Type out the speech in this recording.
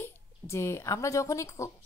যে আমরা যখনই